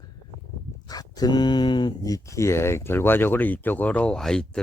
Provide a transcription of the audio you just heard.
같은 위치에 결과적으로 이쪽으로 와 있더라.